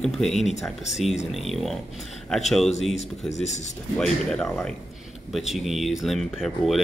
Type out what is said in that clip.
You can put any type of seasoning you want. I chose these because this is the flavor that I like, but you can use lemon pepper, whatever.